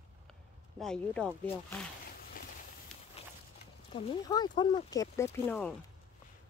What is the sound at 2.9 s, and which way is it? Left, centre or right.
Walk, centre.